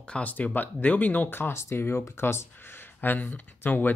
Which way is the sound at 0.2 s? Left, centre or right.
Left.